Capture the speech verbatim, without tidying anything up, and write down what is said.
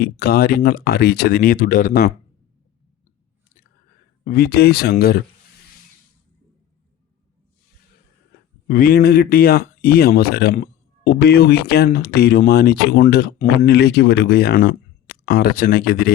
കാര്യങ്ങൾ അറിയിച്ചതിനെ തുടർന്ന് വിജയ് ശങ്കർ വീണുകിട്ടിയ ഈ അവസരം ഉപയോഗിക്കാൻ തീരുമാനിച്ചുകൊണ്ട് മുന്നിലേക്ക് വരികയാണ് അർച്ചനയ്ക്കെതിരെ.